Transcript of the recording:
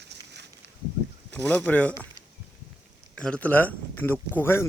இவ்வளோ பெரிய இடத்துல இந்த குகை.